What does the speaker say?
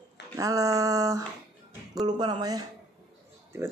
Halo, gue lupa namanya.